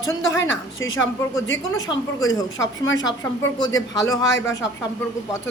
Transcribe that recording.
পছন্দ হয় না, সেই সম্পর্ক যে কোনো সম্পর্কই হোক, সবসময় সব সম্পর্ক যে ভালো হয় বা সব সম্পর্ক পছন্দ।